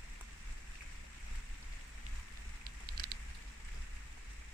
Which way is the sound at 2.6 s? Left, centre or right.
Right.